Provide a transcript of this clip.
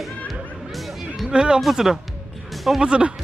Ampun sudah. Ampun sudah.